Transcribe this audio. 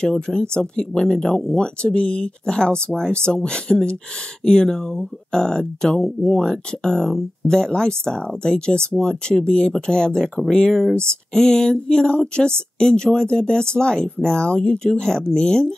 Children. Some women don't want to be the housewife. Some women, don't want that lifestyle. They just want to be able to have their careers and, just enjoy their best life. Now, you do have men.